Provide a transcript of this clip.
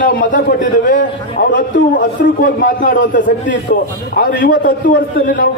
ನಾವು ಮತ ಕೊಟ್ಟಿದ್ದೇವೆ. ಅವ್ರು ಹತ್ರಕ್ಕೆ ಹೋಗಿ ಮಾತನಾಡುವಂತ ಶಕ್ತಿ ಇತ್ತು. ಆದ್ರೆ ಇವತ್ತು 10 ವರ್ಷದಲ್ಲಿ ನಾವು.